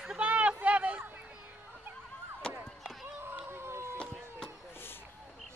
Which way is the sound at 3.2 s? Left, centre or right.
Right.